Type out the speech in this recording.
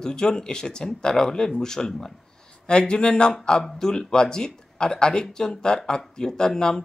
দুজন এসেছেন তারা হলেন মুসলমান। একজনের নাম আব্দুল ওয়াজিদ আর আরেকজন তার আত্মীয়, তার নাম